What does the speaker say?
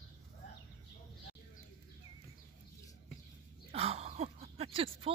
Oh, I just pulled.